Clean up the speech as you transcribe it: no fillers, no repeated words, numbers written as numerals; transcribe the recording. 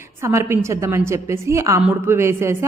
సమర్పించేద్దామని చెప్పేసి ఆ ముడుపు వేసేసి.